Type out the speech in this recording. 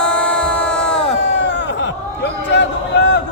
경자 동현.